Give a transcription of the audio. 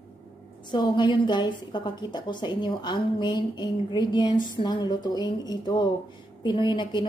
So ngayon guys, ipapakita ko sa inyo ang main ingredients ng lutuing ito. Pinoy na.